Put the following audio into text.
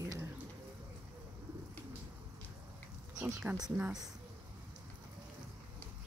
Und ganz nass.